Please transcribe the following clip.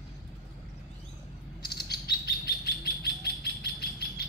(no speech)